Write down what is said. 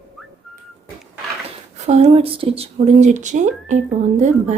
Forward stitch முடிஞ்சிடுச்சு. இப்போ வந்து.